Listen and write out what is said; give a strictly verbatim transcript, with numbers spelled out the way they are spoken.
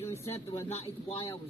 Said, well, that is why I was.